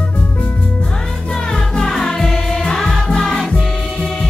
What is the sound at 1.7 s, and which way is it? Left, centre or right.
Music, centre.